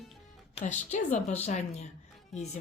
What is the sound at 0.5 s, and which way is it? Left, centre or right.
A woman's voice, left.